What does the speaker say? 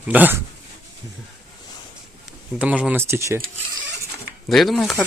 Да? Да, може, воно стіче. Да я думаю, хорошо.